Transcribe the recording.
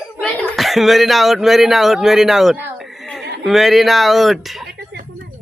Marina out, Marina out, Marina out, Marina out.